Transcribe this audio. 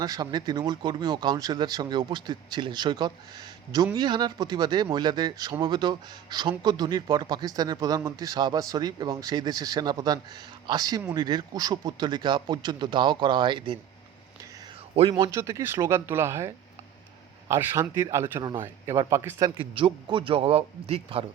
সামনে তৃণমূল কর্মী ও কাউন্সিলরদের সঙ্গে উপস্থিত ছিলেন সৈকত। জঙ্গি হানার প্রতিবাদে মহিলাদের সমবেত শঙ্খধ্বনির পর পাকিস্তানের প্রধানমন্ত্রী শাহবাজ শরীফ এবং সেই দেশের সেনাপ্রধান আসিম মুনিরের কুশপুত্তলিকা পর্যন্ত দাহ করা হয় এদিন। ওই মঞ্চ থেকে স্লোগান তোলা হয়, আর শান্তির আলোচনা নয়, এবার পাকিস্তানকে যোগ্য জবাব দিক ভারত।